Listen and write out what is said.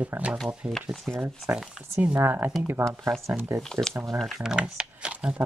Different level pages here. So I've seen that. I think Yvonne Preston did this in one of her journals. I thought